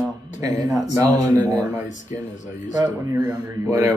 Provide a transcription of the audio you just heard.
Maybe not so much anymore. melanin in my skin as I used to. But when you were younger, you were.